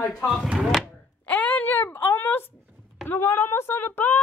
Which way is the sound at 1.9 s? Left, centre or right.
Left.